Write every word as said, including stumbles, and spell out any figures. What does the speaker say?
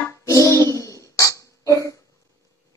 B.